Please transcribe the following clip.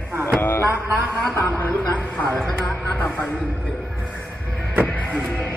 หน้าตามไปลูกนะถ่ายแล้วก็หน้าตามไปนิดนึงโอเค